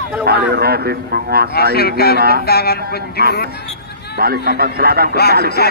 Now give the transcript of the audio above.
Kembali Rofik menguasai bola. Tendangan penjuru. Balikpapan Selatan kembali.